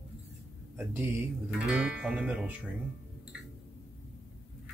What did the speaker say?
A D with the root on the middle string.